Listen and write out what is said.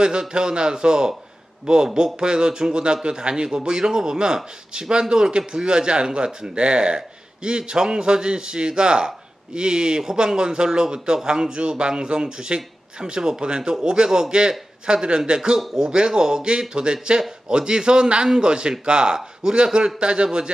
에서 태어나서 뭐 목포에서 중고등학교 다니고 뭐 이런 거 보면 집안도 그렇게 부유하지 않은 것 같은데, 이 정서진 씨가 이 호반건설로부터 광주방송 주식 35% 500억에 사들였는데 그 500억이 도대체 어디서 난 것일까? 우리가 그걸 따져보지.